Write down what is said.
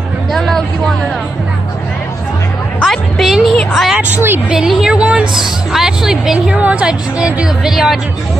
Don't know if you want to know. I've been here. I actually been here once. I just didn't do a video. I just